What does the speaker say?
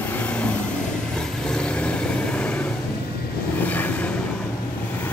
(no speech)